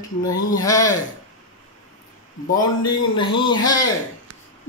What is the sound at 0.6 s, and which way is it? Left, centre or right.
Speech, centre.